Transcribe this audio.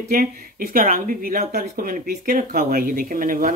इसका रंग भी पीला होता है, इसको मैंने पीस के रखा हुआ है। ये देखें मैंने 1